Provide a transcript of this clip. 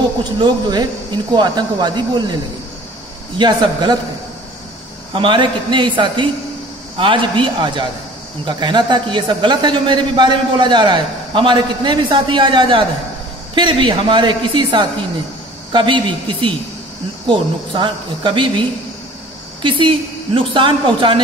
कुछ लोग जो है इनको आतंकवादी बोलने लगे। यह सब गलत है। हमारे कितने ही साथी आज भी आजाद हैं। उनका कहना था कि ये सब गलत है जो मेरे भी बारे में बोला जा रहा है। हमारे कितने भी साथी आज आजाद हैं, फिर भी हमारे किसी साथी ने कभी भी किसी को नुकसान, कभी भी किसी नुकसान पहुंचाने।